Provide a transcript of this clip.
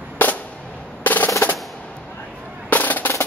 (no speech)